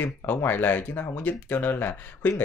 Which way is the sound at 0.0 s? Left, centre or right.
Left.